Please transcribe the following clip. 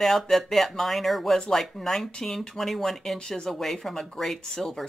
Out that that miner was like 19, 21 inches away from a great silver.